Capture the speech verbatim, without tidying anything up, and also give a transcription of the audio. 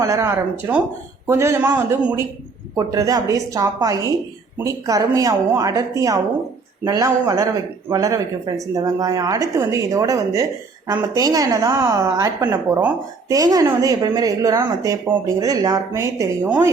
வளர ஆரம்பிச்சிரும். கொஞ்சம் கொஞ்சமாக வந்து முடி கொட்டுறது அப்படியே ஸ்டாப் ஆகி முடி கருமையாகவும் அடர்த்தியாகவும் நல்லாவும் வளர வை வளர வைக்கும் ஃப்ரெண்ட்ஸ் இந்த வெங்காயம். அடுத்து வந்து இதோட வந்து நம்ம தேங்காய் எண்ணெய் தான் ஆட் பண்ண போகிறோம். தேங்காய் எண்ணெய் வந்து எப்பயுமே ரெகுலராக நம்ம தேய்ப்போம் அப்படிங்கிறது எல்லாருக்குமே தெரியும்.